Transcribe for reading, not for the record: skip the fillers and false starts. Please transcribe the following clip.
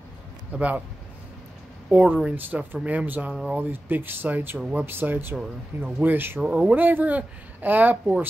about ordering stuff from Amazon or all these big sites or websites or, you know, Wish or whatever app or